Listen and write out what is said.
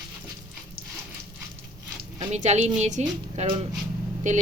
আমি চালিয়ে নিয়েছি, কারণ তেলের।